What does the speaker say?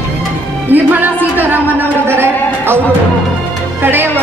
ನಿರ್ಮಲಾ ಸೀತಾರಾಮನ್ ಅವರಿದ್ದಾರೆ. ಅವರು ಕಡೆಯ.